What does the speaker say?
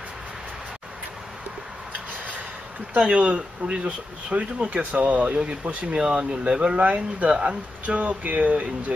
일단 요 우리 소유주분께서 여기 보시면 요 level line 안쪽에 이제.